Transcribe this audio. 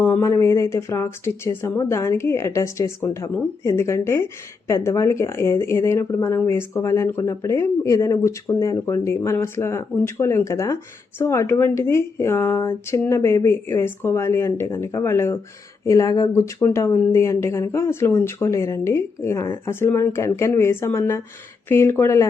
మనం ఏదైతే frock stitch చేసామో దానికి అటాచ్ చేసుకుంటాము. ఎందుకంటే పెద్దవాళ్ళకి ఏదైనా ఇప్పుడు మనం వేసుకోవాలి అనుకున్నప్పుడే ఏదైనా గుచ్చుకుంది అనుకోండి, మనం అసలు ఉంచుకోలేం కదా. సో అటువంటిది చిన్న బేబీ వేసుకోవాలి అంటే కనుక వాళ్ళు ఇలాగ గుచ్చుకుంటా ఉంది అంటే కనుక అసలు ఉంచుకోలేరండి. అసలు మనం కెన్ వేసామన్న ఫీల్ కూడా.